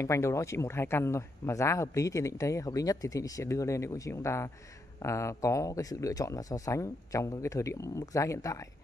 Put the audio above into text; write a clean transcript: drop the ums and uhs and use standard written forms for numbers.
Quanh đâu đó chỉ 1-2 căn thôi, mà giá hợp lý thì Thịnh thấy hợp lý nhất thì Thịnh sẽ đưa lên để quý chị chúng ta có cái sự lựa chọn và so sánh trong cái thời điểm mức giá hiện tại.